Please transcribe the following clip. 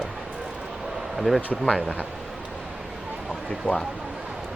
อันนี้เป็นชุดใหม่นะครับ ของดีกว่า